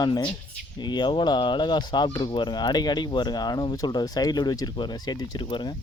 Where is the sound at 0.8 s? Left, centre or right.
Left.